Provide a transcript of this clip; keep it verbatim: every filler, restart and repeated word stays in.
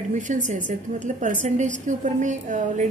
Admission है sir, तो मतलब परसेंटेज के ऊपर में।